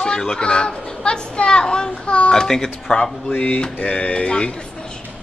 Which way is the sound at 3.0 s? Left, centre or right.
Left.